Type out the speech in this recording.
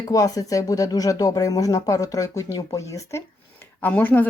Кваситься і буде дуже добре, і можна пару-тройку днів поїсти. А можна